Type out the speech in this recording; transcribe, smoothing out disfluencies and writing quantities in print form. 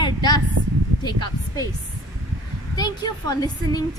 Does take up space. Thank you for listening.